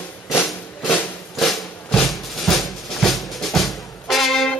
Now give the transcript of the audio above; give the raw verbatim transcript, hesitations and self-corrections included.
(no speech)